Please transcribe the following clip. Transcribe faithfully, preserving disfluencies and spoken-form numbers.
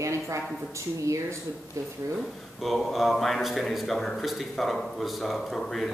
Banning fracking for two years would go through? Well, uh, my understanding is Governor Christie thought it was uh, appropriate.